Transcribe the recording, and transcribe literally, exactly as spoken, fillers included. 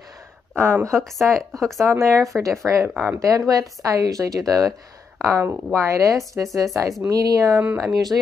um, hook set, hooks on there for different um, bandwidths. I usually do the um, widest. This is a size medium. I'm usually